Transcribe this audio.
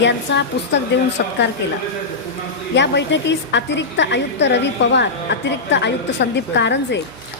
यांचा पुस्तक देऊन सत्कार केला. या बैठकीस अतिरिक्त आयुक्त रवी पवार, अतिरिक्त आयुक्त संदीप कारंजे.